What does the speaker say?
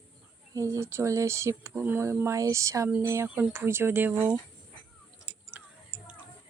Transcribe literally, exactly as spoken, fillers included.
এই যে চলে এসেছি মায়ের সামনে, এখন পুজো দেব।